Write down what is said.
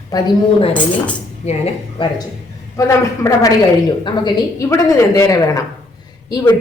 13.5 ഞാൻ വരച്ചു. അപ്പോൾ നമ്മുടെ പണി കഴിഞ്ഞു. നമുക്കിനി ഇവിടെ നിന്ന് എന്തേരെ വേണം? ഈ.